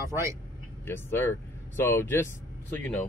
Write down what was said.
Off right. Yes, sir. So just so you know,